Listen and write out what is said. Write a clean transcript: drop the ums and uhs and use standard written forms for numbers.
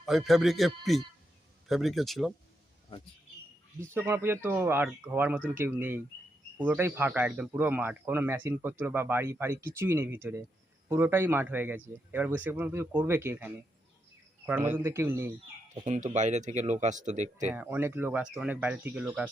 আমি fabric FP ফ্যাব্রিকে ছিলাম। আচ্ছা। বিশ্বকর্মা পুজো তো আর হওয়ার মতন কেউ নেই, পুরোটাই ফাঁকা একদম, পুরো মাঠ, কোনো মেশিনপত্র বা বাড়ি ফাড়ি কিছুই নেই ভিতরে, পুরোটাই মাঠ হয়ে গেছে। এবার বিশ্বকর্মা পুজো করবে কে এখানে? করার মতন তো কেউ নেই। তখন তো বাইরে থেকে লোক আসতো দেখতে। হ্যাঁ, অনেক লোক আসতো, অনেক বাইরে থেকে লোক আসতো।